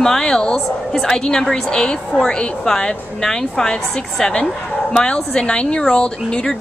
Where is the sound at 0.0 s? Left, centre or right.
Centre.